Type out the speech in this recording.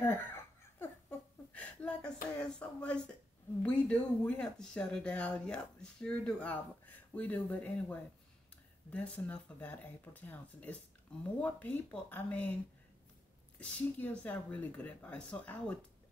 Like I said, so much we do. We have to shut her down. Yep, sure do, Alma. We do. But anyway, that's enough about April Townsend. It's more people. I mean, she gives out really good advice. So I would